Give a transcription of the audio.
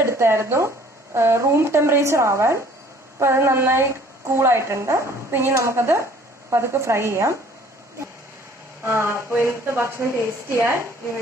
എടുത്തായിരുന്നു room temperature ആവാൻ. അപ്പോൾ അത് നന്നായി കൂളായിട്ടുണ്ട്. അപ്പോൾ ഇനി നമുക്കത് പതുക്കെ ഫ്രൈ ചെയ്യാം. അപ്പോൾ ഇന്നത്തെ ഭക്ഷണം ടേസ്റ്റ് ചെയ്യാൻ.